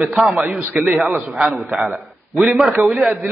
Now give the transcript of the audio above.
Taama ayuu iska leeyahay Allah subxaanahu wa tacaala. Weli marka weli.